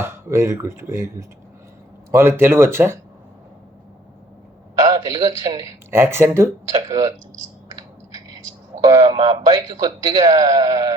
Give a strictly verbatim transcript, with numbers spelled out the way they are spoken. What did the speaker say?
Very good, very good. వాళ్ళకి తెలుగు వచ్చా? ఆ, తెలుగు వచ్చండి. యాక్సెంట్? చక్కగా వచ్చు. కొ- మా అబ్బాయికి కొద్దిగా.